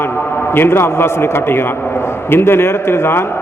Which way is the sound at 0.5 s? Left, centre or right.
Left.